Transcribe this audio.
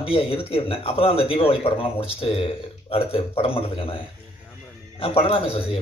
அப்படியா, எதுக்கு என்ன? அப்போ தான் அந்த தீபாவளி படமெல்லாம் முடிச்சுட்டு அடுத்து படம் பண்ணுறதுக்கான பண்ணலாமே சசி.